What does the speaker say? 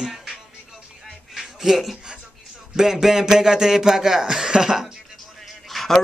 Yeah. Ven, ven, pégate pa' acá.